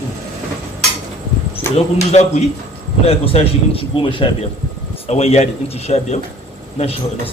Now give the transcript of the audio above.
So idan kun zo za ku yi, kuna ku sa shi inci 15, tsawon yadi inci 15 nan shi.